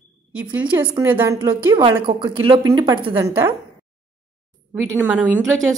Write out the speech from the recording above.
ఈ ఫిల్ చేసుకునే దాంట్లోకి వాళ్ళకి 1 కిలో పిండి పడుతుందంట. వీటిని మనం ఇంట్లో.